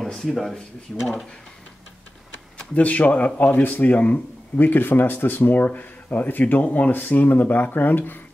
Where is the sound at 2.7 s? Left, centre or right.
Left.